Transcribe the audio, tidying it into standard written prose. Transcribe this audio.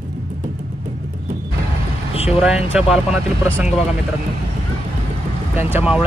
शिवरायांच्या बालपणातील प्रसंग बघा मित्रांनो, त्यांच्या मावळ्या.